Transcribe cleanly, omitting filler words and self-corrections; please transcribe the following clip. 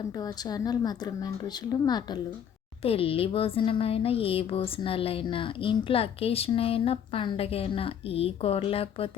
To our channel మధురమైన రుచులు మాటలు. పెళ్ళి భోజనమైనా ఏ భోజనాలైనా ఇంట్లో అకేషన్ అయినా పండగైనా ఈ కూర లేకపోతే.